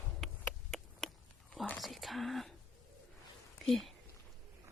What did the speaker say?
ออกสิคะ พี่